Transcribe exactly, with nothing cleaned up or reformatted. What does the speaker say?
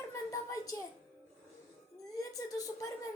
Dawajcie! Lecę do Superman.